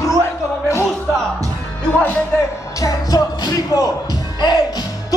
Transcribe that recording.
Cruel como me gusta. Igualmente, Chencho Rico. ¡Ey!